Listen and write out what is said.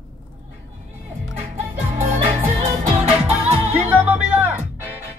김건모입니다.